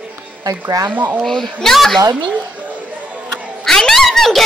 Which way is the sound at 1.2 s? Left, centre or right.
Centre.